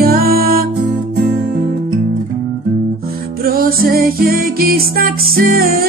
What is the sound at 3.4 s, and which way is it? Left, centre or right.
Music, right.